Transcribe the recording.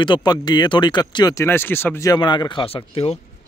ये तो पक गई है, थोड़ी कच्ची होती है ना, इसकी सब्जियां बनाकर खा सकते हो।